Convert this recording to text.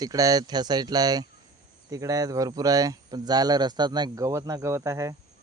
तिकडे आहेत, ह्या साईडला आहे, तिकडे आहेत, भरपूर आहे, पण जायला रस्ताच नाही, गवत ना गवत आहे.